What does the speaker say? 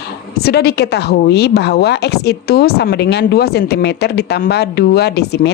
Sudah diketahui bahwa X itu sama dengan 2 cm ditambah 2 desimeter.